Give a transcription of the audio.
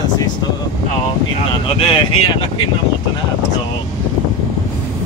Sist och, Ja, innan. Och det är en jävla skillnad mot den här. Alltså. Ja.